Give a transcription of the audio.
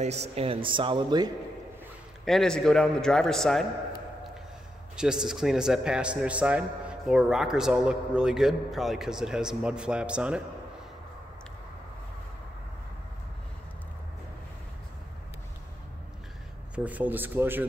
Nice and solidly. And as you go down the driver's side, just as clean as that passenger side. Lower rockers all look really good, probably because it has mud flaps on it. For full disclosure,